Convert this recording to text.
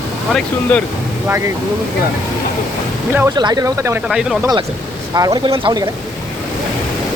অনেক সুন্দর লাগে গুলো। মিলা অবশ্য লাইটের ব্যবস্থা তেমন একটা নাই, এই জন্য অন্ধকার লাগছে। আর অনেক পরিমাণ সাউন্ড এখানে।